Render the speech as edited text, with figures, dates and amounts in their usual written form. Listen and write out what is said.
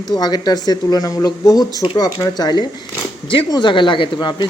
কিন্তু আগেরটার চেয়ে তুলনামূলক বহুত ছোট। আপনারা চাইলে যে কোনো জায়গায় লাগাইতে পারেন। আপনি।